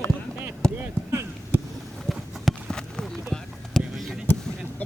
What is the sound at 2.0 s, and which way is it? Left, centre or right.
Run, centre.